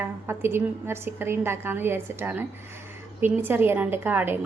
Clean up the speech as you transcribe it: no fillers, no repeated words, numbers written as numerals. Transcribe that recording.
പത്തിരിയും ഇറച്ചിക്കറി ഉണ്ടാക്കാമെന്ന് വിചാരിച്ചിട്ടാണ്. പിന്നെ ചെറിയ രണ്ട് കാടയും.